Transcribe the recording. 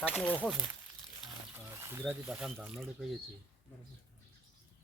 આપને ઓળખો છો? ગુજરાતી ભાષામાં ધામણું કહીએ છીએ. બરાબર.